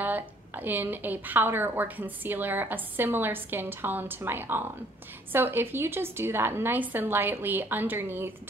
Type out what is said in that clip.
in a powder or concealer a similar skin tone to my own. So if you just do that nice and lightly underneath,